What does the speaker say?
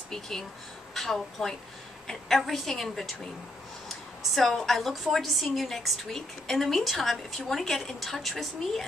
Speaking, PowerPoint, and everything in between. So I look forward to seeing you next week. In the meantime, if you want to get in touch with me